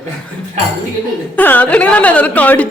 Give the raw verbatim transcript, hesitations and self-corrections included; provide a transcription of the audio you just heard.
അത് പിടിക്കണ്ടേ? അത് പിടിക്കണ്ടേ? അത്.